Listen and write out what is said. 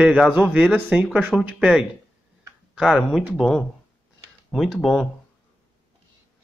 Pegar as ovelhas sem que o cachorro te pegue. Cara, muito bom. Muito bom.